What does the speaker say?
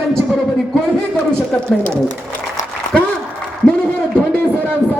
त्यांची बरोबरी कोणीही करू शकत नाही महाराज. का? मनोहर धोंडे सरांसारखा.